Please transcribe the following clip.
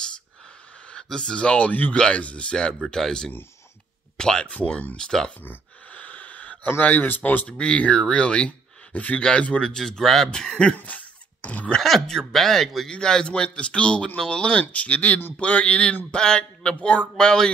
This is all you guys' advertising platform and stuff. I'm not even supposed to be here, really. If you guys would have just grabbed your bag, like you guys went to school with no lunch. You didn't pack the pork belly.